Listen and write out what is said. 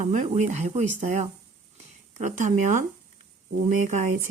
우린 알고 있어요. 그렇다면 오메가의